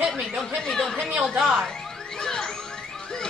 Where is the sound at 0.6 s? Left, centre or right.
Centre.